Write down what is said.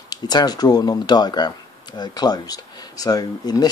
It's as drawn on the diagram, closed. So in this